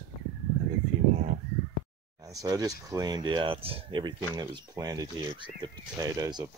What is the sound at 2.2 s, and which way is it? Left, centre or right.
Speech, centre.